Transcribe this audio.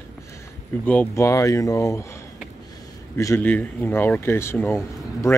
You go buy, you know, usually in our case, you know, bread.